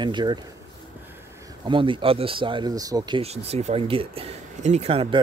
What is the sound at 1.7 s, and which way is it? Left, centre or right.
Speech, right.